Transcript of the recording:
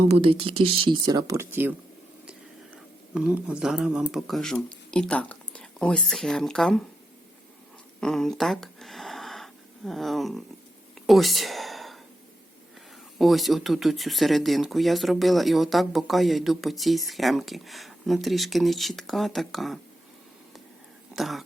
Буде тільки 6 рапортів. Ну, от зараз вам покажу. І так, ось схемка. Так. Ось отут цю серединку я зробила, і отак бока я йду по цій схемці. Вона трішки не чітка така. Так.